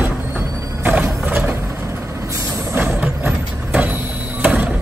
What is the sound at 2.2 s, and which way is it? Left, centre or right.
Vehicle, right.